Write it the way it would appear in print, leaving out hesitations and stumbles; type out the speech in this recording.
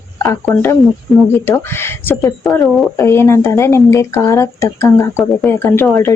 ಹಾಕ್ಕೊಂಡ್ರೆ ಮುಗೀತು. So pepper ಏನಂತಂದರೆ ನಿಮಗೆ ಖಾರಕ್ಕೆ ತಕ್ಕಂಗೆ ಹಾಕ್ಕೋಬೇಕು, ಯಾಕಂದರೆ ಆಲ್ರೆಡಿ.